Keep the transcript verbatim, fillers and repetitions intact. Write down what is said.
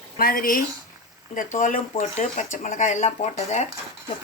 மாதிரி இந்த தோலும் போட்டு பச்சை மிளகாய் எல்லாம் போட்டதை இந்த.